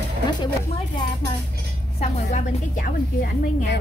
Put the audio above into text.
Nó sẽ mới ra thôi. Xong rồi qua bên cái chảo bên kia ảnh mới ngào.